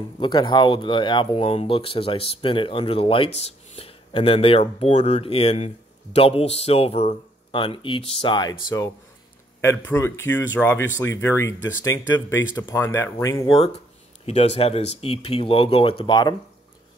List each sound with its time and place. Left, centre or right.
0.2 s speech: centre
9.6 s speech: centre
14.2 s speech: left